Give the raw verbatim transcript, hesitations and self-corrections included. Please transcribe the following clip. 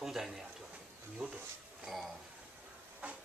ထုံးစံနဲ့သူအမျိုးတော် အော်။